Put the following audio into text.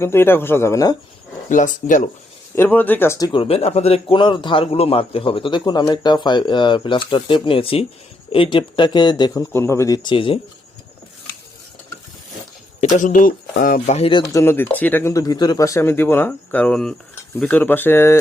কিন্তু এটা ঘষা যাবে না, প্লাস গেল। এরপরে যে কাজটি করবেন, আপনাদের এই কোনার ধারগুলো মারতে হবে। তো দেখুন আমি একটা প্লাস্টার টেপ নিয়েছি, এই টেপটাকে দেখুন কোনভাবে দিচ্ছি। এই যে এটা শুধু বাহিরের জন্য দিচ্ছি, এটা কিন্তু ভিতরের পাশে আমি দিব না, কারণ ভিতরের পাশে